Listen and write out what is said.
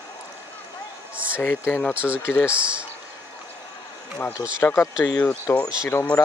晴天の続きです。まあどちらかというと広村。